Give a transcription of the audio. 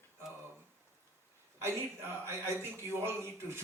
I think you all need to.